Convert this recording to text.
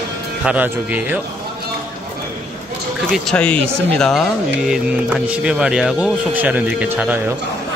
바라조개예요. 크기 차이 있습니다. 위에 있는 한 10여 마리하고 속시알은 이렇게 자라요.